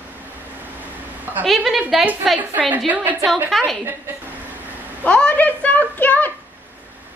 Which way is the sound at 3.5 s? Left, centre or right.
Centre.